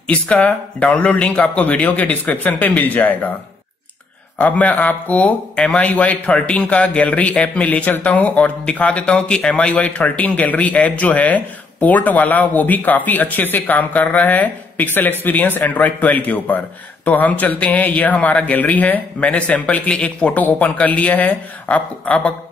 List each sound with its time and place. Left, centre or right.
0.0 s speech: left
4.4 s speech: left